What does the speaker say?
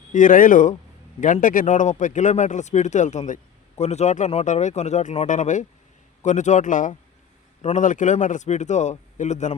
ఈ రైలు గంటకి 130 కిలోమీటర్ల స్పీడ్తో వెళ్తుంది. కొన్ని చోట్ల 160, కొన్ని చోట్ల 180, కొన్ని చోట్ల 200 కిలోమీటర్ల స్పీడ్తో వెళ్ళుద్ది.